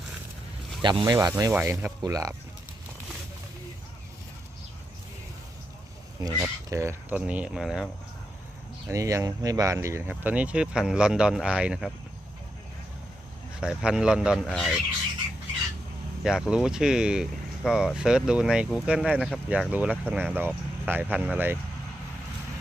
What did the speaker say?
จำไม่หวาดไม่ไหวนะครับกุหลาบ นี่ครับเจอต้นนี้มาแล้ว อันนี้ยังไม่บานดีนะครับต้นนี้ชื่อพันธุ์ลอนดอนอายนะครับ สายพันธุ์ลอนดอนอาย อยากรู้ชื่อก็ search ดูใน Google ได้นะครับ อยากดูลักษณะดอกสายพันธุ์อะไร